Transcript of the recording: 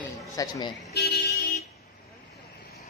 सच में।